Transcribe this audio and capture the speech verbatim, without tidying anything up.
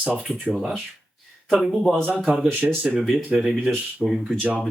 Saf tutuyorlar. Tabii bu bazen kargaşaya sebebiyet verebilir bugünkü cami.